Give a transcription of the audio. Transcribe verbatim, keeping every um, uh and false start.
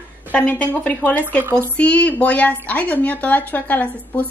También tengo frijoles que cocí. Voy a... Ay, Dios mío, toda chueca las puse.